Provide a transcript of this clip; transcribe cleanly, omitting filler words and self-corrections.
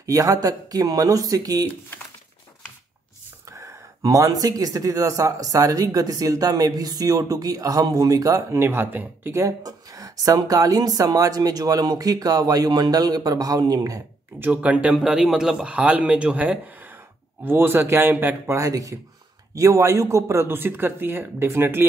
यहाँ तक कि मनुष्य की मानसिक स्थिति तथा शारीरिक गतिशीलता में भी CO2 की अहम भूमिका निभाते हैं। ठीक है, समकालीन समाज में ज्वालामुखी का वायुमंडल प्रभाव निम्न है। जो कंटेम्प्ररी मतलब हाल में जो है वो उसका क्या इम्पैक्ट पड़ा है, देखिए ये वायु को प्रदूषित करती है, डेफिनेटली।